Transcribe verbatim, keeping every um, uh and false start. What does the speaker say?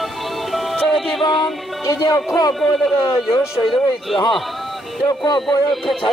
这个地方一定要跨过那个有水的位置哈，要跨过要踩。